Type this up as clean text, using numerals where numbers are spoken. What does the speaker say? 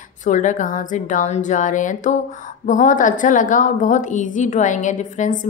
Shoulder कहाँ से down जा रहे हैं। तो बहुत अच्छा लगा और बहुत इजी ड्राइंग है। डिफरेंस।